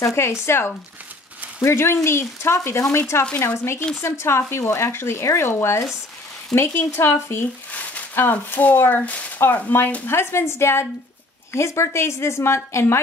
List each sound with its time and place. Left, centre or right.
0.0 s speech: left
3.3 s speech: left
4.0 s speech: left
7.7 s a sound: left
8.2 s speech: left